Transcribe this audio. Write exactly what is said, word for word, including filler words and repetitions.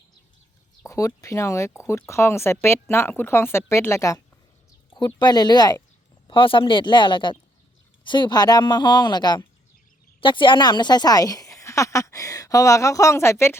ขุดพี่น้องเอ้ยขุดคลองใส่เป็ดเนาะขุดคลองใส่เป็ดแล้วก็ ขุดไปเรื่อยๆพอสำเร็จแล้วแล้วก็ ซื้อผ้าดำมาห้องแล้วก็ จักสิเอาน้ำในใส่ใส่ เพราะว่าเขาคล้องใส่เป็ด